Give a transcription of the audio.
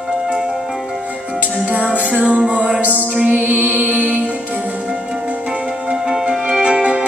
I turned down Fillmore Street again.